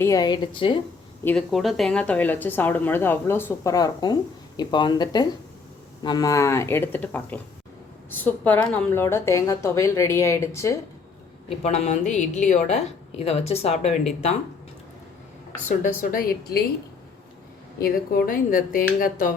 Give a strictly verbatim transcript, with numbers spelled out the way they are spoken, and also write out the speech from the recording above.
Ready ஆயிடுச்சு. இது கூட தேங்காய் துவையல் வச்சு சாப்பிடும் பொழுது அவ்வளோ சூப்பராக இருக்கும். இப்போ வந்துட்டு நம்ம எடுத்துகிட்டு பார்க்கலாம். சூப்பராக நம்மளோட தேங்காய் துவையல் ரெடி ஆயிடுச்சு. இப்போ நம்ம வந்து இட்லியோட இதை வச்சு சாப்பிட வேண்டியது தான். சுட சுட இட்லி, இது கூட இந்த தேங்காய் துவையல்.